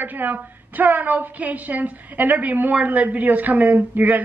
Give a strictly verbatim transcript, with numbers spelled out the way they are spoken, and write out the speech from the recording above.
Channel, turn on notifications, and there'll be more lit videos coming your guys.